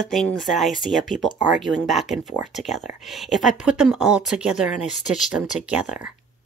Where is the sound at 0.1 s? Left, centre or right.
Centre.